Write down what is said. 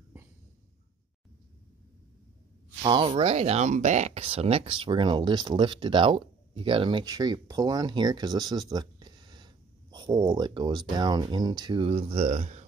All right, I'm back. So next we're going to just lift it out. You got to make sure you pull on here because this is the hole that goes down into the